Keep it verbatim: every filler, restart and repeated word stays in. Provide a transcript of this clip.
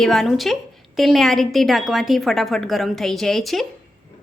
દેવાનું છે. તેલને આ રીતે ઢાંકવાથી ફટાફટ ગરમ થઈ જાય છે.